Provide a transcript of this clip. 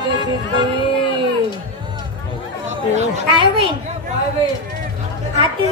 देखीस बहीण. काय होईल? काय बहीण? आती.